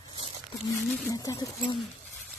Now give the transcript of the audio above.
ตรงนี้นะจ๊ะทุกคน